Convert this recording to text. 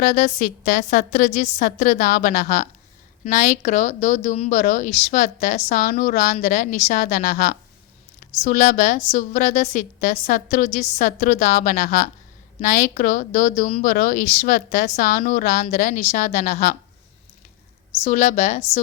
Siddha Shatrujit சத்ருதாபனஹ நைக்ரோ தோதும்பரோ இஸ்வத்த சானுராந்திர நிஷாதனஹ. சுலப சுவ்ரத Siddha Shatrujit சத்ருதாபனஹ நைக்ரோ தோதும்பரோ இஸ்வத்த சானுராந்திர நிஷாதனஹ. சுலப.